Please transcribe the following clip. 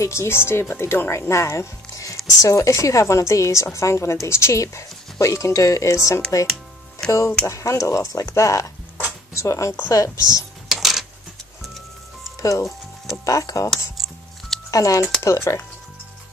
Used to, but they don't right now. So if you have one of these or find one of these cheap, what you can do is simply pull the handle off like that, so it unclips, pull the back off, and then pull it through.